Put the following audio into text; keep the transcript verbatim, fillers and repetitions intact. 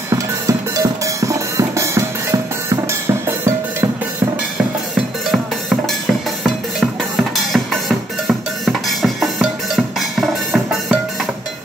(no speech)